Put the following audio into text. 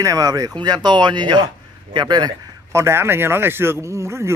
Này mà để không gian to như nhỉ. Đẹp đây này. Hòn đá này nghe nói ngày xưa cũng rất nhiều.